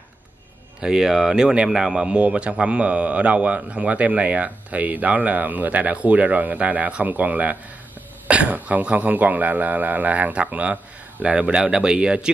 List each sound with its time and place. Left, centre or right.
0.7 s speech: centre